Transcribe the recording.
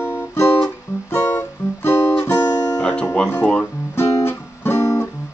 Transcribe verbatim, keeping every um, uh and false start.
Back to one chord.